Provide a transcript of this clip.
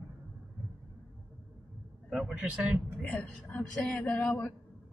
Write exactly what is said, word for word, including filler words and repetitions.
Is that what you're saying? Yes, I'm saying that I would.